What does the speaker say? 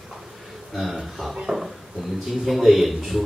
那好，我们今天的演出。